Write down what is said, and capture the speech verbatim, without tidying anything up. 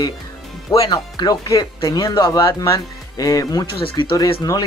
Bueno, creo que teniendo a Batman, eh, muchos escritores no le